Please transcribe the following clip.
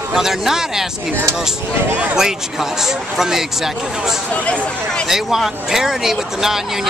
Now, they're not asking for those wage cuts from the executives. They want parity with the non-union.